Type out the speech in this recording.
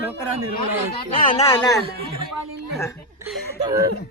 ના ના ના.